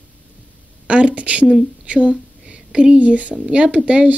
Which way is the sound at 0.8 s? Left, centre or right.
Right.